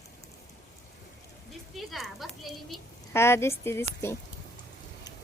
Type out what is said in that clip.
दिसते का बसलेली मी? हा, दिसते दिसते.